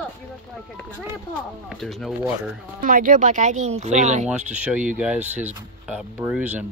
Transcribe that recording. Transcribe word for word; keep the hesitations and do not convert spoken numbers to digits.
You look like a Grandpa. There's no water. My dirt bike, I didn't even cry. Leland wants to show you guys his uh, bruise and